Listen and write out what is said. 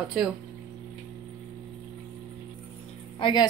Too. Alright guys.